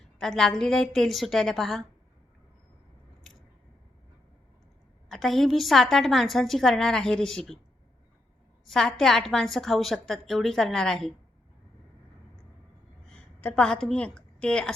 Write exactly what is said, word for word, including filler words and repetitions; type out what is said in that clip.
तर लागलेलं आहे तेल सुटायला पहा. आता ही मी सात आठ माणसांची करणार आहे रेसिपी. सात ते आठ माणसं खाऊ शकतात एवढी करणार आहे. तर पहा तुम्ही ते.